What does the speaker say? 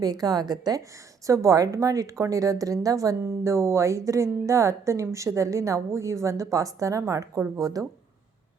ಬೇಗ ಆಗುತ್ತೆ. So boiled ಮಾಡಿ ಇಟ್ಕೊಂಡಿರೋದ್ರಿಂದ ಒಂದು 5ರಿಂದ 10 ನಿಮಿಷದಲ್ಲಿ ನಾವು ಈ ಒಂದು ಪಾಸ್ತಾನ ಮಾಡ್ಕೊಳ್ಬೋದು.